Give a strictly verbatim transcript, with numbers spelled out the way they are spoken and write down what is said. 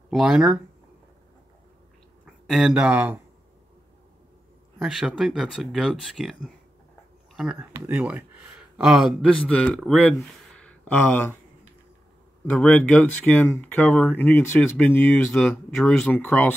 liner. And uh, actually, I think that's a goat skin liner. But anyway, uh, this is the red, uh, the red goat skin cover, and you can see it's been used, the Jerusalem cross.